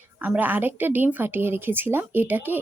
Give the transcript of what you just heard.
আমরা আরেকটা ডিম ফাটিয়ে রেখেছিলাম, এটাকে।